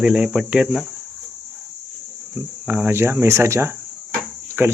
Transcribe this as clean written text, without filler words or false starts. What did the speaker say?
दिलं आहे. पट्टी आहेत ना ज्या मेसाच्या.